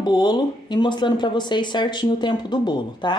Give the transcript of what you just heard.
Bolo e mostrando pra vocês certinho o tempo do bolo, tá?